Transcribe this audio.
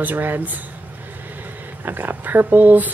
Reds. I've got purples.